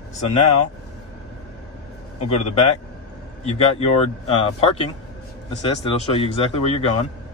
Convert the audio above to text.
So now we'll go to the back. You've got your parking assist. It'll show you exactly where you're going.